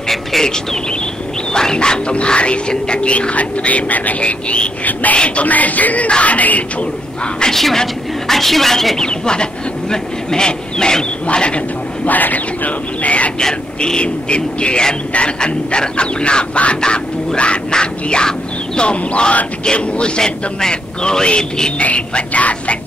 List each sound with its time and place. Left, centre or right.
1.5 s quack: centre; by 4.2 s left
4.2 s speech: left
7.5 s a woman's voice: centre
11.3 s quack: left
12.1 s speech: left
13.7 s quack: left
21.7 s speech: left